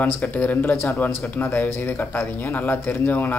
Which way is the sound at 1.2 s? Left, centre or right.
Left.